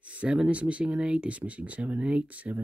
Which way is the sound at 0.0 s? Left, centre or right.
Centre.